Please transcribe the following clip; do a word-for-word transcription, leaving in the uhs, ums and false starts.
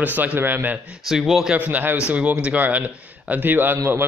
To cycle around, man. So we walk out from the house and we walk into the car, and and people and my